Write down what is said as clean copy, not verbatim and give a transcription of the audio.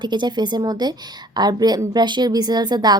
থেকে যায় ফেসের মধ্যে, আর ব্রাশের ব্রিসেলসের দাগ।